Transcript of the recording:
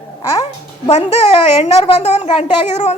ಬಂದು ಹೆಣ್ಣವ್ರು ಬಂದು ಒಂದು ಗಂಟೆ ಆಗಿದ್ರು.